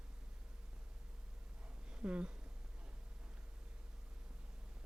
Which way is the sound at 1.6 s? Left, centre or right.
Right.